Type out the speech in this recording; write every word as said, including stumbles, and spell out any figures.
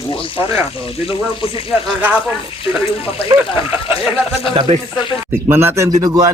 Buwan pare ah. Oh, dinuguan pusit nga, kakahapon. Pino yung papaitan. Ayan lahat ng The best. Tikman natin dinuguan.